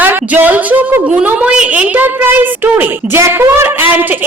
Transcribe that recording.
Jalchak Gunamoyee enterprise স্টোরে jacquard and.